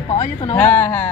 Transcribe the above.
পাওয়া যেত না? হ্যাঁ।